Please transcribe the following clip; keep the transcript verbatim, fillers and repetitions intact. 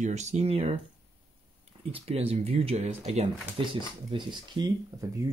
Senior, experience in Vue.js. Again, this is this is key, the Vue.